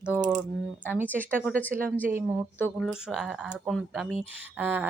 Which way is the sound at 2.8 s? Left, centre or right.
Centre.